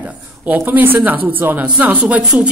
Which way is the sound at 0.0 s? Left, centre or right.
Right.